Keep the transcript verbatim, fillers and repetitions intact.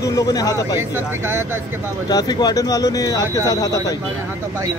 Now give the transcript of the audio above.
उन लोगों ने हाथापाई ये सब दिखाया था। इसके बावजूद ट्रैफिक वार्डन वालों ने आपके साथ हाथापाई किया। हाथापाई।